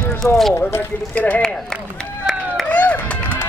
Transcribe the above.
Years old. Everybody give this kid a hand.